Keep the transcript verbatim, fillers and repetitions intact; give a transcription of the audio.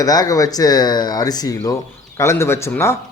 வேக வச்ச அரிசியிலோ கலந்து வச்சோம்னா.